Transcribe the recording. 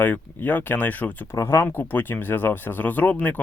Як я знайшов цю програмку, потім зв'язався з розробником.